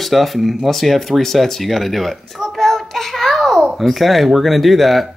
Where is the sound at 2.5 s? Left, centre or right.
Centre.